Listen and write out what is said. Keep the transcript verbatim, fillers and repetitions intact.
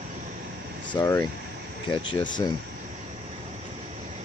Sorry. Catch you soon.